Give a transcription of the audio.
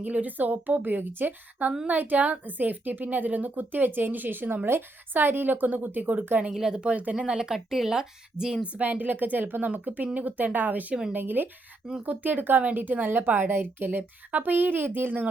ഒരു സോപ്പ് ഉപയോഗിച്ച് നന്നായിട്ട് ആ സേഫ്റ്റി പിൻ അതിലൊന്ന് കുത്തി വെച്ചതിന് ശേഷം നമ്മൾ സാരിയിലൊക്കെ ഒന്ന് കുത്തി കൊടുക്കുകയാണെങ്കിൽ, അതുപോലെ തന്നെ നല്ല കട്ടിയുള്ള ജീൻസ് പാൻറ്റിലൊക്കെ ചിലപ്പോൾ നമുക്ക് പിന്ന് കുത്തേണ്ട ആവശ്യമുണ്ടെങ്കിൽ കുത്തിയെടുക്കാൻ വേണ്ടിയിട്ട് നല്ല പാടായിരിക്കുമല്ലേ. അപ്പോൾ ഈ രീതിയിൽ നിങ്ങൾ.